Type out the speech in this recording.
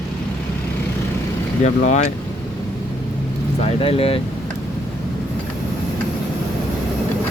เรียบร้อย ใส่ได้เลย